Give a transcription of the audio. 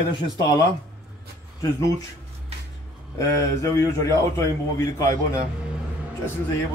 Še stala, čez noč. Zdaj ujel žerjavico in bomo videli, kaj bo, ne. Če sem zajebal.